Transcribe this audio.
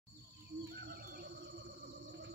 (no speech)